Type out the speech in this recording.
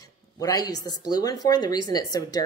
What I use this blue one for, and the reason it's so dirty,